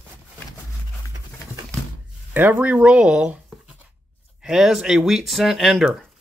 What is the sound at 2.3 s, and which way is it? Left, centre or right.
Speech, right.